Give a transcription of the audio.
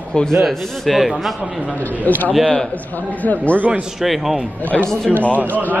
Closes at 6. I'm not coming another day. Is Hamilton, Is Hamilton at We're going straight home. It's too hot.